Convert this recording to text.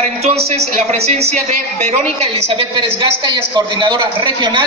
Entonces, la presencia de Verónica Elizabeth Pérez Gasca, ella es coordinadora regional.